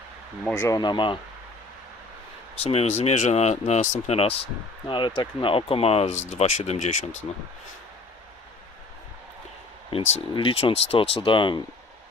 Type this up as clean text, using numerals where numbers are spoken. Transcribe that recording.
Może ona ma. W sumie ją zmierzę na następny raz. No ale tak na oko ma z 2,70. No. Więc licząc to, co dałem.